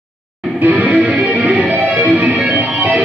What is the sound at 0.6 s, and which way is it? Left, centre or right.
Music, right.